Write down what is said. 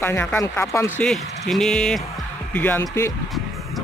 Tanyakan kapan sih ini diganti.